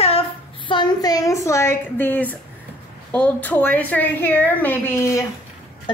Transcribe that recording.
Have fun things like these old toys right here, maybe a